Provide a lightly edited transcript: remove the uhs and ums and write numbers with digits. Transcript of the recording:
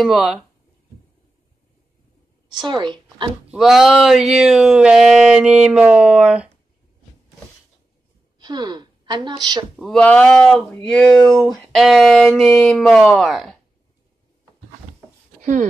Anymore. Sorry, I'm... Love you anymore. I'm not sure. Love you anymore.